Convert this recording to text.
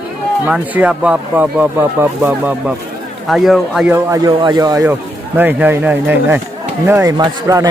मानसिया बाब बाब बाब बाब बाब बाब बाब बाब आयौ आयौ आयौ आयौ आयौ नै नै नै नै नै नै मानसिफ्रा नै।